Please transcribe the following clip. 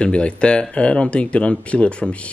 Gonna be like that. I don't think you can unpeel it from